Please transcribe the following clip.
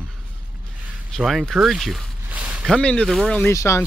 So I encourage you, come into the Royal Nissan